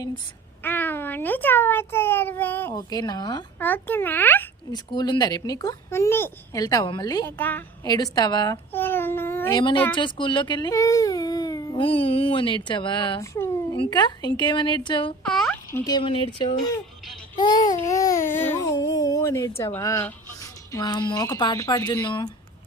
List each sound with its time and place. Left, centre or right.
0.6 s speech: centre
4.9 s speech: centre
15.2 s fowl: centre
15.8 s speech: centre
17.3 s babbling: centre
18.5 s speech: centre